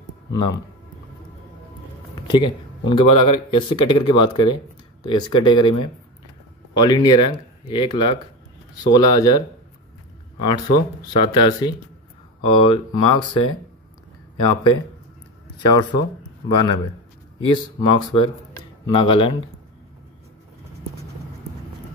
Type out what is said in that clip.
नाम, ठीक है। उनके बाद अगर एससी कैटेगरी की बात करें तो एससी कैटेगरी में all India rank 1,16,887 और मार्क्स है यहाँ पे 492। इस मार्क्स पर नागालैंड।